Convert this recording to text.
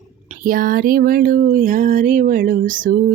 ಯಾರಿವಳು ಯಾರಿವಳು.